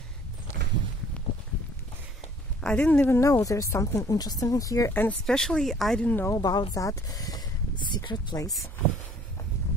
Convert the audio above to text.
I didn't even know there's something interesting in here, and especially I didn't know about that secret place.